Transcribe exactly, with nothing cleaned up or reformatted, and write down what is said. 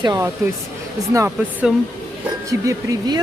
Ось з написом "Тебе привет".